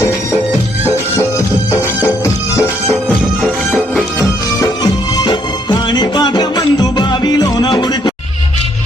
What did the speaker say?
కాణిపాక మందు బావిలోన ఉడి.